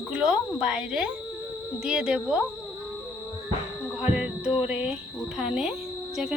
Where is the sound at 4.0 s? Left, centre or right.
Centre.